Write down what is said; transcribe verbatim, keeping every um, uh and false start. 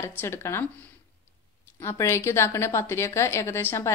അരച്ചെടുക്കണം. അപ്പോഴേക്കും ഇതാക്കണ പത്തിരിയൊക്കെ ഏകദേശം.